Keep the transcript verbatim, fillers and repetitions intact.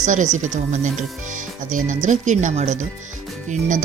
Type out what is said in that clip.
Recipe ತೊಗೊಂಬಂದೇನಿ ರೀ. ಅದೇನಂದ್ರೆ ಗಿಣ್ಣ ಮಾಡೋದು. ಗಿಣ್ಣದ.